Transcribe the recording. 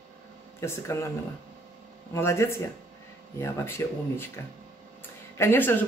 Я сэкономила. Молодец я. Я вообще умничка. Конечно же,